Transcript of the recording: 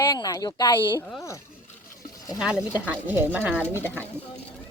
งน่ะ อยู่ไกล ไปหาแล้วมีแต่ไห้ เฮ้ย มาหาแล้วมีแต่ไห้